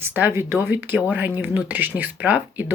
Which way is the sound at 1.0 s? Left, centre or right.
Right.